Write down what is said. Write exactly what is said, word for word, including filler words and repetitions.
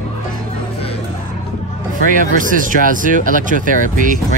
Freya versus Drazu, Electrotherapy.